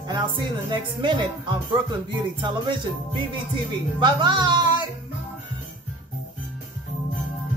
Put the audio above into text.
And I'll see you in the next minute on Brooklyn Beauty Television, BBTV. Bye-bye.